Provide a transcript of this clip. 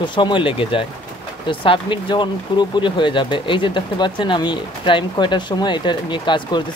সময় লেগে যায়। তো সাবমিট যখন পুরোপুরি হয়ে যাবে, এই যে দেখতে পাচ্ছেন আমি টাইম কয়টার সময় এটা নিয়ে কাজ করতেছি।